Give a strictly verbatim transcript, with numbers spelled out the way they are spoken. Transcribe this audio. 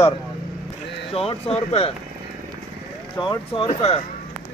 चौंठ सौ रुपये, चौंठ सौ रुपये।